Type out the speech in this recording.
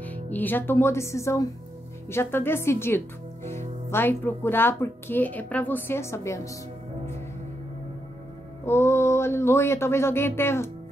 E já tomou decisão, já está decidido. Vai procurar porque é para você essa bênção. Oh, aleluia, talvez alguém até